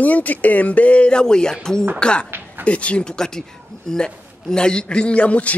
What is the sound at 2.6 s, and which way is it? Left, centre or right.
Speech, left.